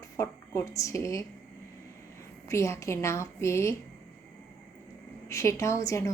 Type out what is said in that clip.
ছটফট করছে প্রিয়াকে না পেয়ে, সেটাও যেন।